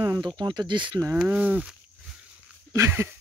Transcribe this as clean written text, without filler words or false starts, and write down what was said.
Não dou conta disso, não.